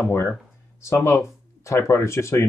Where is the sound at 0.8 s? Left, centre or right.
Left.